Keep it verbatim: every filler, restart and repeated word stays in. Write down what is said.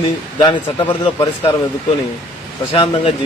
దాని చట్టపరిధిలో పరిష్కారం ఎదుర్కొని ప్రశాంతంగా.